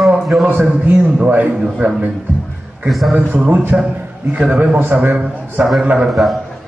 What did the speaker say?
Yo los entiendo a ellos realmente, que están en su lucha y que debemos saber la verdad.